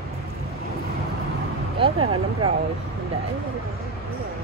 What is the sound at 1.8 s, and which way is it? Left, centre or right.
Speech, centre.